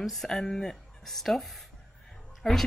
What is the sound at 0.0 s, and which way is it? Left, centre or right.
Speech, centre.